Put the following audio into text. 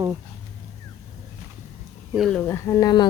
গেল গা।